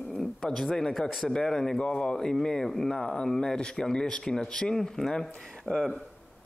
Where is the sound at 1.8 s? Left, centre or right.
Left.